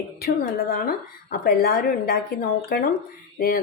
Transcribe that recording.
ഏറ്റവും നല്ലതാണ്. അപ്പോൾ എല്ലാവരും ഉണ്ടാക്കി നോക്കണം.